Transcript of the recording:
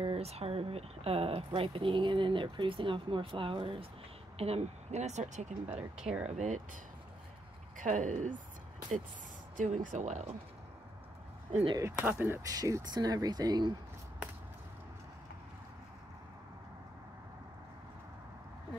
Ripening, and then they're producing off more flowers. And I'm gonna start taking better care of it because it's doing so well. And they're popping up shoots and everything.